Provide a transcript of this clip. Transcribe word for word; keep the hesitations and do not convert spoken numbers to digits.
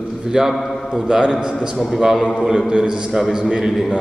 Velja poudariti, da smo bivalno okolje v tej raziskavi izmerili na